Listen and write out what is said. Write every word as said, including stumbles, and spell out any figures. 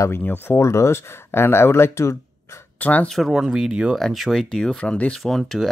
In your folders, and I would like to transfer one video and show it to you from this phone to